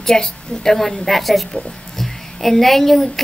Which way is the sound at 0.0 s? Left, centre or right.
Centre.